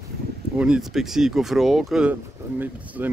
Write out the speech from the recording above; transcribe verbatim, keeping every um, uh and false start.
Wo ich jetzt war, fragen, mit dem.